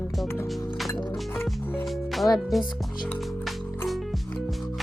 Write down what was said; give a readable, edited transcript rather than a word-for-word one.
Добре. Добре. Але без скотча.